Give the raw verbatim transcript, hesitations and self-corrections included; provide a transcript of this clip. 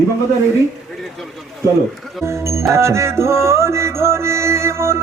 Dipankar ready? চলো। Action. ধরি ধরি মন।